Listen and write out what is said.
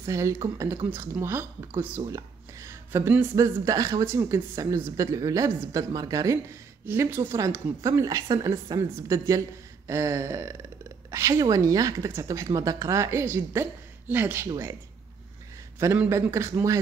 سهلة لكم انكم تخدموها بكل سهولة. فبالنسبه للزبده اخواتي ممكن تستعملوا زبدة العلاب، زبدة المارغرين اللي متوفر عندكم. فمن الأحسن أنا استعملت الزبدة ديال حيوانية، هكذا تعطي واحد المذاق رائع جدا لهاد الحلوة هذه. فأنا من بعد ما كنخدموها.